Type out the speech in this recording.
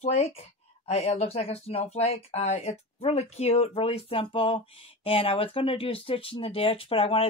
It looks like a snowflake. It's really cute, really simple. And I was going to do Stitch in the Ditch, but I wanted